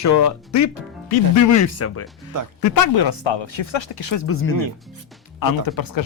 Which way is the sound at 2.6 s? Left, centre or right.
Left.